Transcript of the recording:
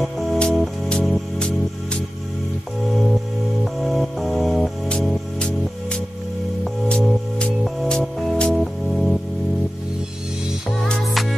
(no speech)